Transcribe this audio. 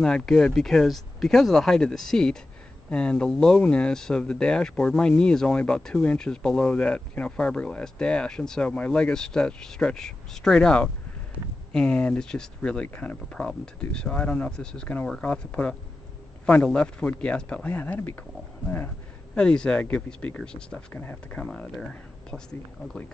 Not good because of the height of the seat and the lowness of the dashboard. My knee is only about 2 inches below that, you know, fiberglass dash, and so my leg is stretched straight out, and it's just really kind of a problem to do. So I don't know if this is going to work. I'll have to find a left foot gas pedal. Yeah, that'd be cool. Yeah, these goofy speakers and stuff's going to have to come out of there, plus the ugly